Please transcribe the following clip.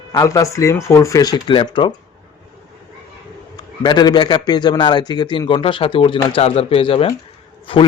Ultra slim, full fresh একটি laptop. Battery backup পেয়ে যাবেন 2.5 থেকে 3 ঘন্টা, সাথে অরিজিনাল চার্জার পেয়ে যাবেন। ফুল।